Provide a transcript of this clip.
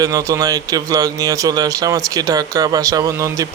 নতুন একটি ভ্লগ নিয়ে চলে আসলাম। আজকে ঢাকা বাসাবো নন্দী।